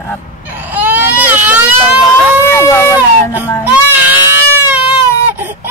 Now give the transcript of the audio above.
Up. And here is the little one. Ay, wawala na naman.